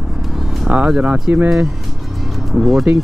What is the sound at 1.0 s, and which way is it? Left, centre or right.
Speech, right.